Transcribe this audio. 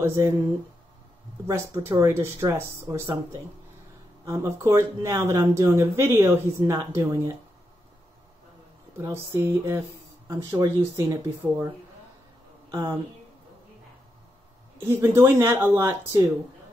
Is in respiratory distress or something. Of course, now that I'm doing a video, he's not doing it. But I'll see if, I'm sure you've seen it before. He's been doing that a lot too.